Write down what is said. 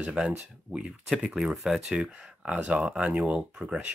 Event we typically refer to as our annual progression.